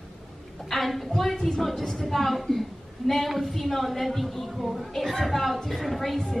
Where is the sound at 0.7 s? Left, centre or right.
Centre.